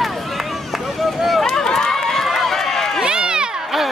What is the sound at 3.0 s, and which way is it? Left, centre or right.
Crowd, right.